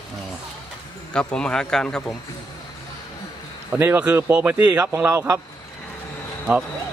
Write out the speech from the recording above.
ครับผมมหาการครับผม วันนี้ก็คือโปรเมตี้ครับของเราครับ ครับ